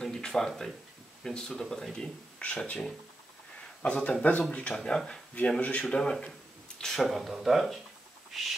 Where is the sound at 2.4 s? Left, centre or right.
Left.